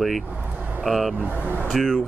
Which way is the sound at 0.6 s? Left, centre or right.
Right.